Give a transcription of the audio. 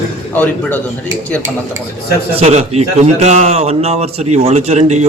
ಅವ್ರಿಗೆ ಬಿಡೋದು ಅಂತೇಳಿ ತೀರ್ಮಾನ ತಗೊಂಡಿದ್ದೀವಿ. ಸರ್, ಈ ಕುಮಟಾ ಹೊನ್ನಾವರ್ ಸರ್, ಈ ಒಳಚರಂಡಿ.